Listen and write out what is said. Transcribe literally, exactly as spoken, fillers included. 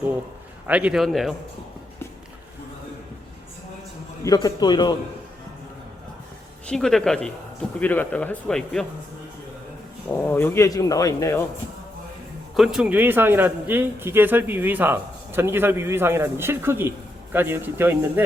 또 알게 되었네요. 이렇게 또 이런 싱크대까지 또 구비를 갖다가 할 수가 있고요. 어, 여기에 지금 나와 있네요. 건축 유의사항이라든지 기계 설비 유의사항, 전기 설비 유의사항이라든지 실크기까지 이렇게 되어 있는데.